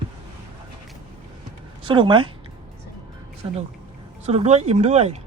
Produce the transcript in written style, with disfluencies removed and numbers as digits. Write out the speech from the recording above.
สนุกไหม สนุก สนุกด้วยอิ่มด้วย